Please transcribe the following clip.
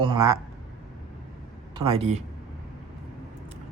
องค์ละ เท่าไหร่ดี